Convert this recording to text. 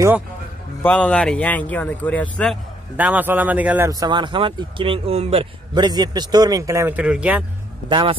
Yo'q, balonlari yangi, mana ko'ryapsizlar. Damas olaman deganlar bo'lsa, marhamat, 2011, 174 ming kilometr yurgan Damas.